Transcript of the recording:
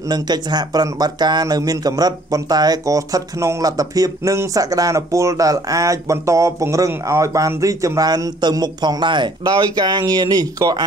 និងកិច្ចសហប្រតិបត្តិការនៅមានកម្រិត ប៉ុន្តែក៏ស្ថិតក្នុងលទ្ធភាពនិងសក្តានុពលដែលអាចបន្តពង្រឹងឲ្យបានរីកចម្រើនទៅមុខផងដែរ។ ដោយការងារនេះក៏